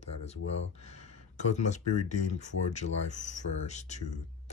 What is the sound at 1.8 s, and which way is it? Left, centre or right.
Speech, left.